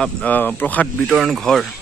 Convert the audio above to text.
প্ৰসাদ বিতৰণ ঘৰ।